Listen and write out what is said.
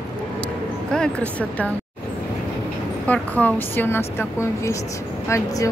Какая красота. В Паркхаусе у нас такой есть отдел.